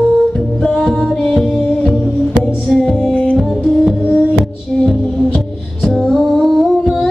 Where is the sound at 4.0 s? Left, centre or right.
Right.